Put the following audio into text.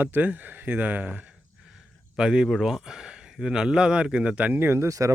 பார்த்து இதை பதிவிடுவோம். இது நல்லா தான் இருக்குது. இந்த தண்ணி வந்து சிறப்பு.